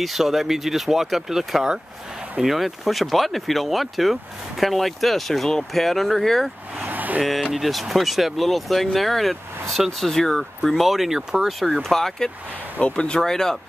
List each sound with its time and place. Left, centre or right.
0.0 s speech: centre
6.8 s vehicle: right
7.5 s speech: centre
11.6 s speech: centre
12.9 s speech: centre
13.2 s speech: centre